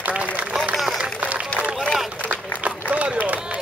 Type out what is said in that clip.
Vittorio!